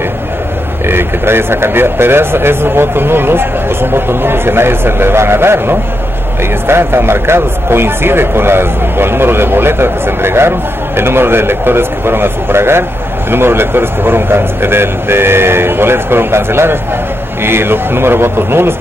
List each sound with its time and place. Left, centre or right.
0.8 s speech: right